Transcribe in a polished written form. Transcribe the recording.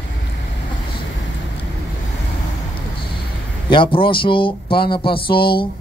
Я прошу пана посол.